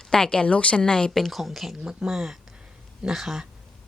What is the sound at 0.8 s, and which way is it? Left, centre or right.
Speech, left.